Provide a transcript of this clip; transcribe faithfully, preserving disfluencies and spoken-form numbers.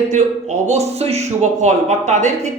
ক্ষেত্রে অবশ্যই শুভ ফল বা তাদের ক্ষেত্রে।